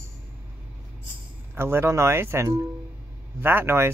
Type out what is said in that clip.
A little noise, and that noise.